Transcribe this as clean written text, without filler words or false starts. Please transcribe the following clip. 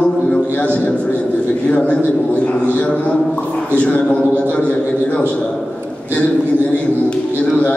Lo que hace al frente. Efectivamente, como dijo Guillermo, es una convocatoria generosa desde el kirchnerismo, que duda.